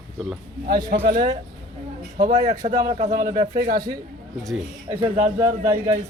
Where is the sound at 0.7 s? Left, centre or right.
Centre.